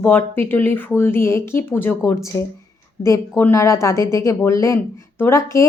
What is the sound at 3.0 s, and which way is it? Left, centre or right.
A woman's voice, left.